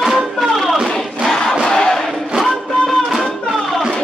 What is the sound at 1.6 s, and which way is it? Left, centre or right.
Crowd, left.